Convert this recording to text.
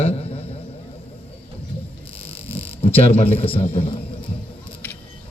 ವಿಚಾರ ಮಾಡಲಿಕ್ಕೆ ಸಾಧ್ಯ ಇಲ್ಲ.